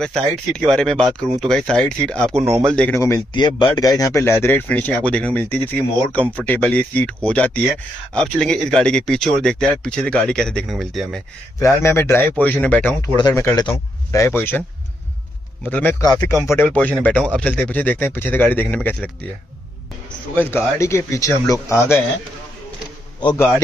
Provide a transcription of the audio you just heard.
Side seat के बारे में बात करूं तो guys side seat आपको नॉर्मल देखने को मिलती है, बट गाइस यहाँ पे लेदरेट फिनिशिंग आपको देखने को मिलती है, जिसकी मोर कंफर्टेबल ये सीट हो जाती है। अब चलेंगे इस गाड़ी के पीछे और देखते हैं पीछे से गाड़ी कैसे देखने को मिलती है हमें। फिलहाल मैं ड्राइव पोजीशन में बैठा हूँ, थोड़ा सा मैं कर लेता हूँ ड्राइव पोजीशन, मतलब मैं काफ़ी कंफर्टेबल पोजीशन में बैठा हूँ। अब चलते हैं पीछे, देखते हैं पीछे से गाड़ी देखने में कैसी लगती है। तो गाइस गाड़ी के पीछे हम लोग आ गए हैं और गाड़ी।